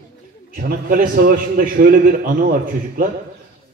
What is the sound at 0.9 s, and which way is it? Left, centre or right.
A man's voice, right.